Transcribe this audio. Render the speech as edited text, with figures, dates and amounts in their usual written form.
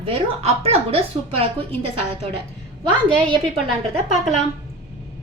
வெறும் அப்பளம் கூட சூப்பராக இருக்கும் இந்த சாதத்தோட. வாங்க எப்படி பண்ணலான்றதை பார்க்கலாம்.